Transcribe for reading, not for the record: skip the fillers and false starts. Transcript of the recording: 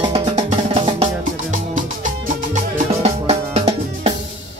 En esta orilla tenemos al milpero con la.